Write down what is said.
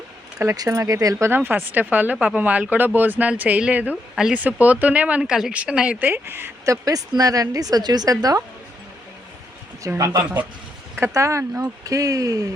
కలెక్షన్లోకి అయితే వెళ్ళిపోదాం. First of all పాపం వాళ్ళు కూడా భోజనాలు చేయలేదు, అలిసిపోతూనే మన కలెక్షన్ అయితే తెప్పిస్తున్నారండి. సో చూసేద్దాం. కతాన్ పట్టు. కతాన్, ఓకే.